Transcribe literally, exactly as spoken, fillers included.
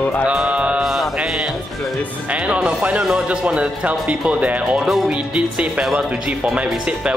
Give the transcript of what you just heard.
Uh, and and on a final note, just want to tell people that although we did say farewell to G Format, we said farewell.